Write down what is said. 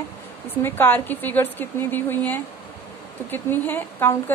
इसमें कार की फिगर्स कितनी दी हुई हैं, तो कितनी है काउंट।